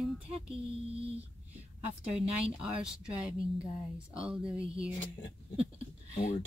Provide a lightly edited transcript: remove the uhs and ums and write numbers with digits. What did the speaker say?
Kentucky. After 9 hours driving, guys, all the way here. And we're